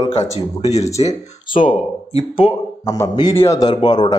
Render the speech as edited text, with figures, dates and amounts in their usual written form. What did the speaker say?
காட்சி முடிஞ்சிருச்சு. ஸோ இப்போது நம்ம மீடியா தர்பாரோட